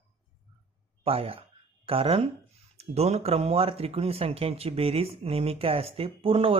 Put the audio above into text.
पाया. कारण दोन क्रमवार त्रिकोणी संख्यांची बेरीज नेहमी काय असते? पूर्ण.